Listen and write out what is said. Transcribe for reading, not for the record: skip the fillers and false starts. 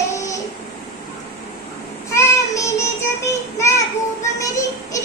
है मिली जबी महबूब मेरी।